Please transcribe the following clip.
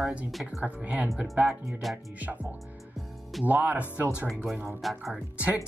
And you pick a card from your hand, put it back in your deck, and you shuffle. A lot of filtering going on with that card.